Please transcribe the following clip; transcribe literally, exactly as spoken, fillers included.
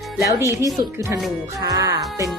แล้วดีที่สุดคือธนูค่ะ เป็น